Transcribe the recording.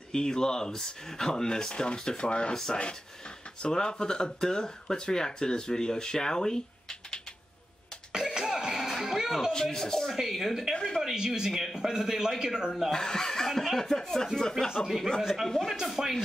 He loves on this dumpster fire of a site. So without further ado, let's react to this video, shall we? TikTok! We all love it or hate it. Everybody's using it, whether they like it or not. And I thought it recently because I wanted to find